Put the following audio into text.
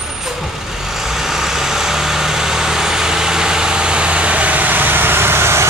(no speech)